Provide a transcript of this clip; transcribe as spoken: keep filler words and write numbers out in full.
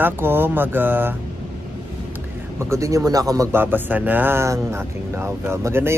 Ako mag... Uh, mag-continue muna ako magbabasa ng aking novel. Maganda.